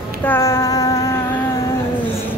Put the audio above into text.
Taz.